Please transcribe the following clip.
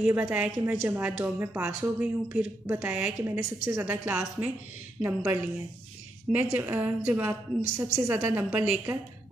ये बताया कि मैं जमात 2 में पास हो गई हूँ। फिर बताया कि मैंने सबसे ज़्यादा क्लास में नंबर लिए हैं। मैं जब आप सबसे ज़्यादा नंबर लेकर।